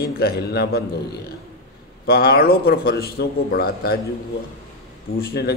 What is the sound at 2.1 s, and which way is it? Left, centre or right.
A man's voice, left.